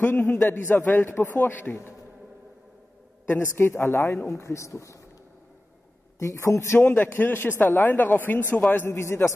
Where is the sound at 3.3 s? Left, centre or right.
Left.